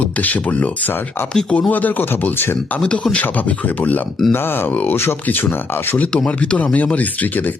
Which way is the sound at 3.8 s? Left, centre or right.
Left.